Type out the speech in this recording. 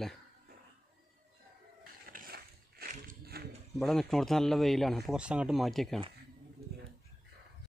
ഇവിടെ നിൽക്കുന്നിടത്ത് നല്ല വെയിലാണ്, അപ്പോൾ കുറച്ച് അങ്ങോട്ട് മാറ്റി വെക്കുകയാണ്.